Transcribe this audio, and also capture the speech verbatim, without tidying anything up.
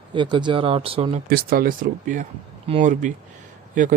એક હજાર આઠસો ને પિસ્તાલીસ રૂપિયા. મોરબી એક.